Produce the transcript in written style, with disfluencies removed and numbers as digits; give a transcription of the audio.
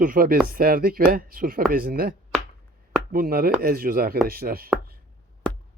Surfa bezi serdik ve surfa bezinde bunları eziyoruz arkadaşlar.